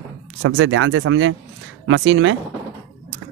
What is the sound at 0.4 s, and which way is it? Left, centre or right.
Speech, right.